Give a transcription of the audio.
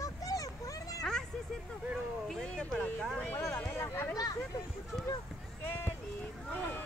Ah, sí, es cierto. Pero vente para acá. A ver, espérate, el cuchillo. Que le.